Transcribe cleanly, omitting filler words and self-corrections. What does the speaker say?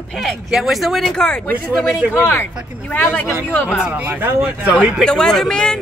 Pick. Yeah, where's the winning card? Which is the winning card? You have like a few of them. So he picked the weatherman?